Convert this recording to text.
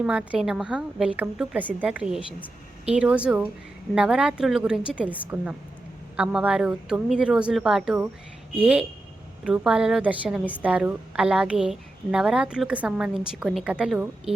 మాత్రే నమః. Welcome to Prasidha creations. ఈరోజు నవరాత్రుల గురించి తెలుసుకుందాం. అమ్మవారు 9 రోజుల పాటు ఏ రూపాలలో దర్శనమిస్తారు, అలాగే నవరాత్రులకు సంబంధించి కొన్ని కథలు ఈ